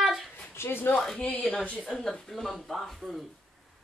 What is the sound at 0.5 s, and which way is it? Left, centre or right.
Speech, left.